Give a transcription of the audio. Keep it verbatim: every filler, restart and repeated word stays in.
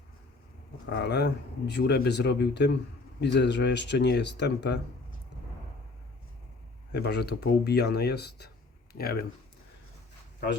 Ale dziurę by zrobił tym. Widzę, że jeszcze nie jest tępe. Chyba że to poubijane jest. Nie wiem. W każdym